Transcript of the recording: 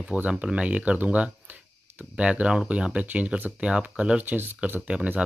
For example मैं ये कर दूंगा, तो बैकग्राउंड को यहाँ पे चेंज कर सकते हैं आप, कलर चेंज कर सकते हैं अपने हिसाब।